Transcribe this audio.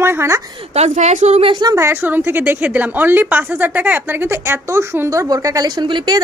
হয় না। তো আজ ভাইয়ার শোরুমে আসলাম, ভাইয়ার শোরুম থেকে দেখিয়ে দিলাম। অনলি 5000 টাকায় আপনারা কিন্তু এত সুন্দর বোরকা কালেকশনগুলি পেয়ে।